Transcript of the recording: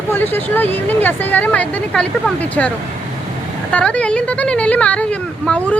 Police స్టేషన్లో evening SI గారే మా ఇద్దరిని కలిపి పంపించారు. తర్వాత వెళ్ళిన తర్వాత నేను వెళ్ళి మ్యారేజ్ మా ఊరు.